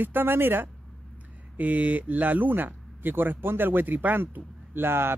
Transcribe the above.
De esta manera, la luna que corresponde al Wetripantu, la